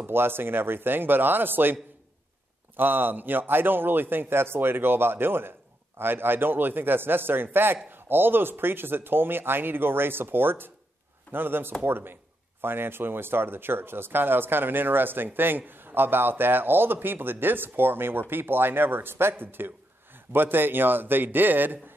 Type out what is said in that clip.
A blessing and everything. But honestly, I don't really think that's the way to go about doing it. I don't really think that's necessary. In fact, all those preachers that told me I need to go raise support, none of them supported me financially when we started the church. That was kind of an interesting thing about that. All the people that did support me were people I never expected to. But they did.